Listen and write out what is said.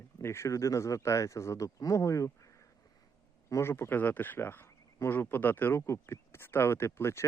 Якщо людина звертається за допомогою, можу показати шлях, можу подати руку, підставити плече.